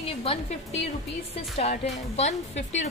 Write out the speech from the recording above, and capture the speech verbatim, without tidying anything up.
ये one fifty rupees से start है, वन फिफ्टी।